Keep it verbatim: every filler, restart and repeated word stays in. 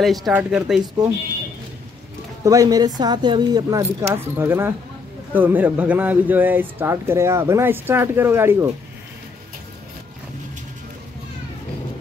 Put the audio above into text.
Start करते हैं इसको। तो भाई मेरे साथ है अभी अपना विकास भगना, तो मेरा भगना अभी जो है स्टार्ट करेगा। भगना स्टार्ट करो गाड़ी को।